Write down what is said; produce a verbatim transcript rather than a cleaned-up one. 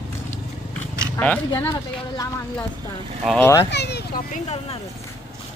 काहीतरी घेणार होता, एवढं लांब आणलं असता. होय. शॉपिंग करणारच.